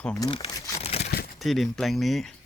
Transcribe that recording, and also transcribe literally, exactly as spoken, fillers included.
ของ ที่ดินแปลงนี้